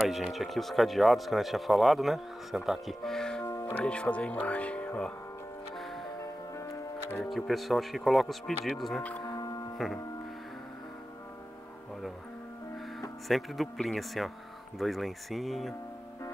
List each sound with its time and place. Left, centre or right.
0.1 s speech: centre
3.0 s speech: centre
3.4 s music: left
3.8 s speech: centre
7.2 s speech: centre
9.4 s music: left
13.3 s speech: centre